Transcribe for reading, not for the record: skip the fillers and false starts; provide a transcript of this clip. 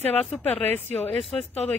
Se va súper recio, eso es todo.